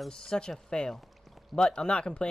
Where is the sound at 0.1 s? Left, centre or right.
Centre.